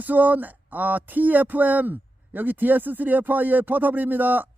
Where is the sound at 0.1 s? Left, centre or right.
Right.